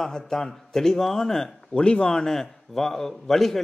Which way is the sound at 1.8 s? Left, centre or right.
Left.